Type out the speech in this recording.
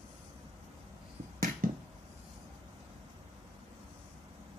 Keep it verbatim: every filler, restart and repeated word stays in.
(no speech)